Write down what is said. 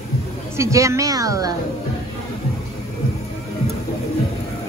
Si Jamel.